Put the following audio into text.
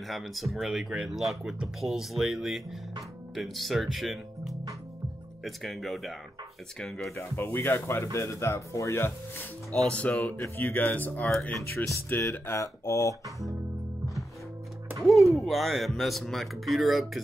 Having some really great luck with the pulls lately. Been searching. It's gonna go down. It's gonna go down. But we got quite a bit of that for you. Also, if you guys are interested at all, woo, I am messing my computer up because